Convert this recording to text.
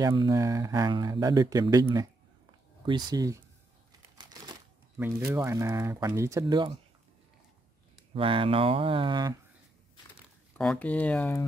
Tem hàng đã được kiểm định này, QC, mình cứ gọi là quản lý chất lượng. Và nó có cái.